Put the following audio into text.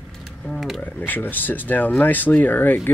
All right, make sure that sits down nicely. All right, good.